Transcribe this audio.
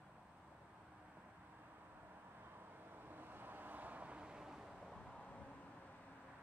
(no speech)